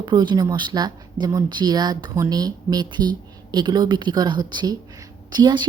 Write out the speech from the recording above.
প্রয়োজনীয় মশলা যেমন জিরা, ধনে, মেথি এগুলোও বিক্রি করা হচ্ছে। চিয়া।